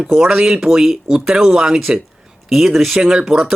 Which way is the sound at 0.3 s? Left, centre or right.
Centre.